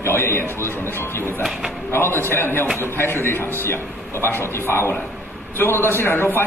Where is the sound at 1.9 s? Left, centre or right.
Left.